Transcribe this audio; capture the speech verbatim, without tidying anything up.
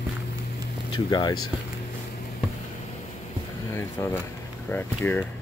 Two guys. I found a crack here.